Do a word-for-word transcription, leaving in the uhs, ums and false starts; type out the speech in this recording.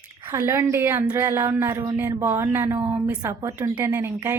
Hello అండి, అందరూ ఎలా ఉన్నారు? నేను బాగున్నాను. మీ సపోర్ట్ ఉంటే నేను ఇంకా.